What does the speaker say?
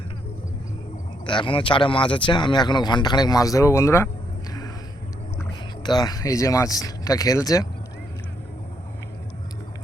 তা এখনও চারে মাছ আছে, আমি এখনও ঘন্টাখানেক মাছ ধরবো বন্ধুরা। তা এই যে মাছটা খেলছে।